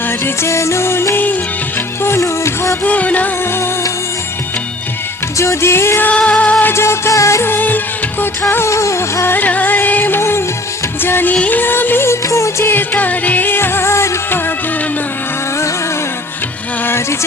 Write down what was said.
আর যেন নেই কোনো ভাবনা। যদি আজ কারণ কোথাও হারায় মন, জানি আমি খুঁজে তারে আর পাবো না। আর।